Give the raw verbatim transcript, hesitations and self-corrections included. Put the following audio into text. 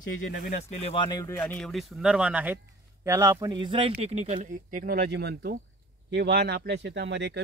हे जे नवीन असलेले वाण एवढी आणि एवढी सुंदर वाण आहेत, याला आपण Israel technical technology म्हणतो. हे वाण आपल्या शेतामध्ये.